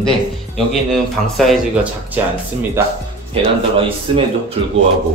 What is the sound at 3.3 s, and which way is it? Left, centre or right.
Speech, centre.